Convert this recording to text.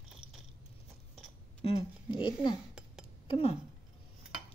You eat na. Come on.